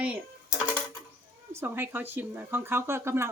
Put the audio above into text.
ส่งให้เขาชิมหน่อยของเขาก็กำลัง